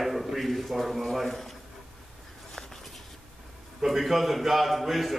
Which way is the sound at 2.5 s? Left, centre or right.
Centre.